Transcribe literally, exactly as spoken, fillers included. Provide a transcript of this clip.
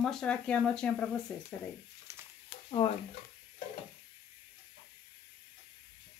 Vou mostrar aqui a notinha pra vocês, peraí. Olha.